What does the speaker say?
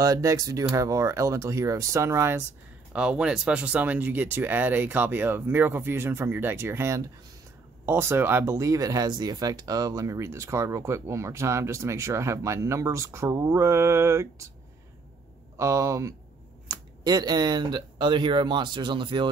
Next, we do have our Elemental Hero Sunrise. When it's special summoned, you get to add a copy of Miracle Fusion from your deck to your hand. Also, I believe it has the effect of, let me read this card real quick one more time just to make sure I have my numbers correct. It and other hero monsters on the field